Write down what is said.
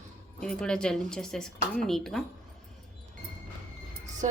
ఇది కూడా జల్లించేసేసుకున్నాం నీట్గా. సో.